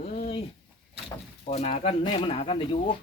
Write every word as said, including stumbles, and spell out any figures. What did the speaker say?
เอ้ย พอหนากันแน่มันหนากันได้อยู่